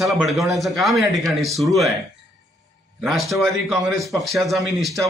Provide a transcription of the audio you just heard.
भडकवण्याचं काम या ठिकाणी सुरू आहे. राष्ट्रवादी काँग्रेस पक्षाचा मी निष्ठा.